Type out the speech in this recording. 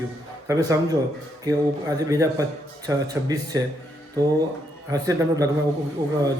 તમે સમજો કે આજે 2026 છે, તો હશે તેમનું લગ્ન.